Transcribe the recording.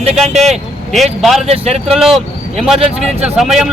ఎందుకంటే భారతదేశ చరిత్రలో ఎమర్జెన్సీ విధించిన సమయంలో.